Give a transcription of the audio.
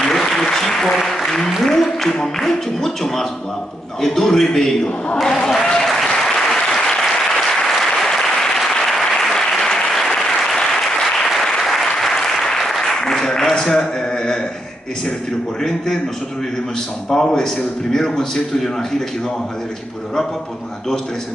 Y otro chico mucho, mucho, mucho más guapo, No. Edu Ribeiro. Muchas gracias. Es el Trío Corriente. Nosotros vivimos en São Paulo. Es el primer concierto de una gira que vamos a hacer aquí por Europa por unas 2, 3 semanas.